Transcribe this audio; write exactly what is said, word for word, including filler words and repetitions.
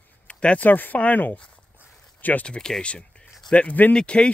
That's our final justification. That vindication.